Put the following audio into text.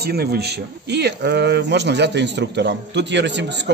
Ціни вищі. І можна взяти інструктора. Тут є російсько.